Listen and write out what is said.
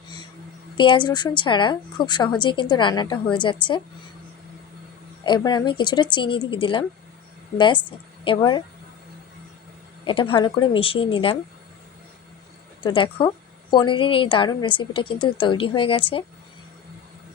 পেঁয়াজ রসুন ছাড়া খুব সহজেই কিন্তু রান্নাটা হয়ে যাচ্ছে। এবার আমি কিছুটা চিনি দিয়ে দিলাম। ব্যাস, এবার এটা ভালো করে মিশিয়ে নিলাম। তো দেখো, পনিরের এই দারুণ রেসিপিটা কিন্তু তৈরি হয়ে গেছে।